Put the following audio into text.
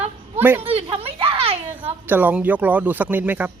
เพราะอย่างอื่นทำไม่ได้เลยครับ จะลองยกล้อดูสักนิดไหมครับ